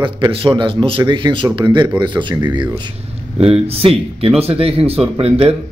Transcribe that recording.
Las personas no se dejen sorprender por estos individuos. Sí, que no se dejen sorprender.